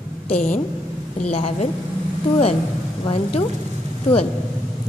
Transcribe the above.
10, 11, 12. 1 to 12.